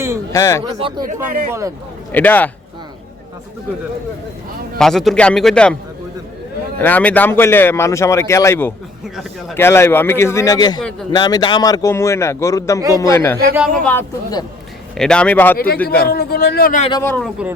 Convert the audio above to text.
হ্যাঁ, এটা 75 কি আমি কইতাম না? আমি দাম কইলে মানুষ আমার কেলাইবো কেলাইবো। আমি কিছুদিন আগে না, আমি দাম আর কমুয়ে না, গরুর দাম কমুয়ে না। এটা আমি 72 দিতাম। এটা আমি 72 দিতাম। বড় লোক না, এটা বড় লোক।